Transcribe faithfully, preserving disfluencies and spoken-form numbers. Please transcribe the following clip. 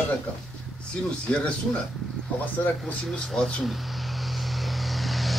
Սինուս երեսունը հավասար է կոսինուս վաթսունի։